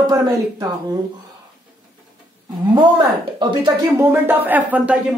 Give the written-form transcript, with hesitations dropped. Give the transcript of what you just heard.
पर मैं लिखता हूं मोमेंट, अभी तक ये moment of F1 था, ये।